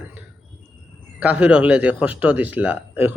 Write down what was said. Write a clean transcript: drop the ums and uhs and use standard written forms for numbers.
কাফির হলে যে কষ্ট দিছিলা, এই।